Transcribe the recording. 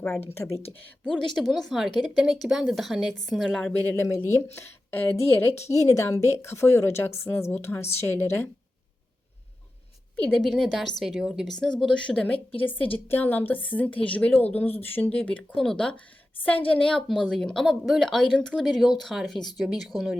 Verdim tabii ki. Burada işte bunu fark edip demek ki ben de daha net sınırlar belirlemeliyim diyerek yeniden bir kafa yoracaksınız bu tarz şeylere. Bir de birine ders veriyor gibisiniz. Bu da şu demek, birisi ciddi anlamda sizin tecrübeli olduğunuzu düşündüğü bir konuda sence ne yapmalıyım? Ama böyle ayrıntılı bir yol tarifi istiyor bir konuyla.